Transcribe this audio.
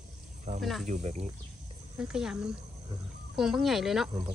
เป้ามันจะอยู่แบบนี้ มันขยะมัน พวงบักใหญ่เลยเนาะ พวงบัก